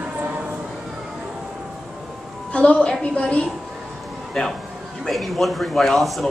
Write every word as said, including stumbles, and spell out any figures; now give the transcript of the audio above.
Hello, everybody. Now, you may be wondering why Asimo.